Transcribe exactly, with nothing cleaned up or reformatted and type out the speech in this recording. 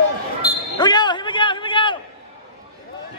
Here we go, here we go, here we go.